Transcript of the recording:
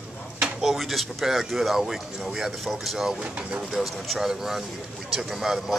Well, we just prepared good all week. You know, we had to focus all week. We knew they was going to try to run. We took them out of most.